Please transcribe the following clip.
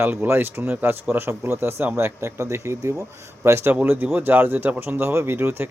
শালগুলা স্টোনের কাজ করা সবগুলোতে আছে। আমরা একটা একটা দেখিয়ে দিব, প্রাইসটা বলে দিব। যার যেটা পছন্দ হবে ভিডিও থেকে।